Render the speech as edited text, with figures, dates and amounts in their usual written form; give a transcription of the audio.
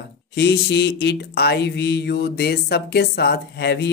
He, she, it, I, we, you, they सबके साथ have he.